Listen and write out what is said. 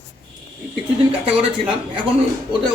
কিছুদিন কাঁচা ঘরে ছিলাম, এখন ওদের।